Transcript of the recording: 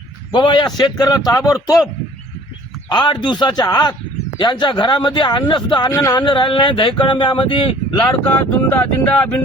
बाबा या शेतकऱ्याला ताबडतोब 8 दिवसाच्या आत यांच्या घरामध्ये अन्न सुद्धा अन्न अन्न राहिलं नाही. दहीकळंब्यामध्ये लाडका दुंडा दिंडा बिंडा.